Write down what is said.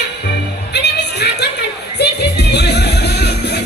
อันนี้ไม่ขาดก้อนกันเสียง